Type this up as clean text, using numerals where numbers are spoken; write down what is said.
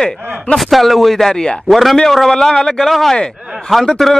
Naftaa la weydaariyaa. Warnamiyow rabalaanga la galoohaye hanta tirada.